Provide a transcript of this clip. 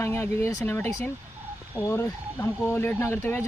आगे के cinematic scene, और हमको लेट ना करते हुए।